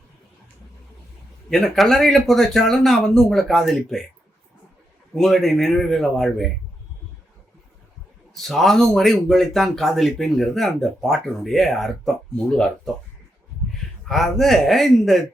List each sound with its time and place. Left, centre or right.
1.5 s speech: centre
5.1 s speech: centre
8.3 s speech: centre
14.0 s speech: centre